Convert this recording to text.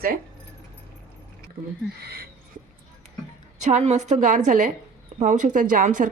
छान मस्त गार झालंय, पाहू शकता जामसारखं.